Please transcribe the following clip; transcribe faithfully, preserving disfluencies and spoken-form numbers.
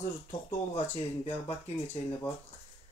Азыр Токтогулга чейин, биягы Баткенге чейин эле бардык.